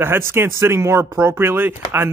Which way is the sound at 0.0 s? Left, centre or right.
Right.